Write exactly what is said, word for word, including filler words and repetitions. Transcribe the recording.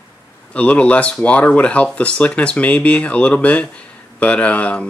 A little less water would have helped the slickness maybe a little bit, but um,